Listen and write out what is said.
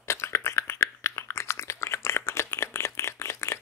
(no speech)